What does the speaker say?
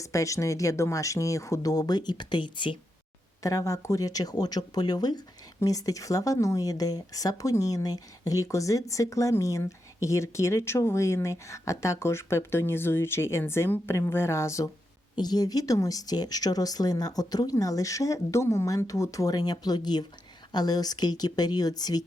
Безпечною для домашньої худоби і птиці. Трава курячих очок польових містить флавоноїди, сапоніни, глікозид цикламін, гіркі речовини, а також пептонізуючий ензим примверазу. Є відомості, що рослина отруйна лише до моменту утворення плодів, але оскільки період цвітіння